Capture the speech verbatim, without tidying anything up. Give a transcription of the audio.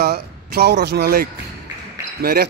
Að klára svona leik með réttu.